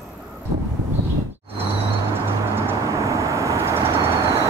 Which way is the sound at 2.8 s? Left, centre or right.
Right.